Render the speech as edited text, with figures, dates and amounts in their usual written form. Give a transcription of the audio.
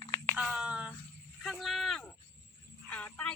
ข้างล่าง ใต้